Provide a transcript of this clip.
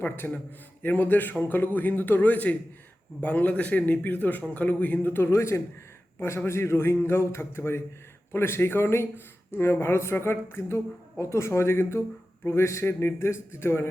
পারছে না। এর মধ্যে সংখ্যালঘু হিন্দু তো রয়েছেই, বাংলাদেশে নিপীড়িত সংখ্যালঘু হিন্দু তো রয়েছেন, পাশাপাশি রোহিঙ্গাও থাকতে পারে। ফলে সেই কারণেই ভারত সরকার কিন্তু অত সহজে কিন্তু প্রবেশের নির্দেশ দিতে পারে না।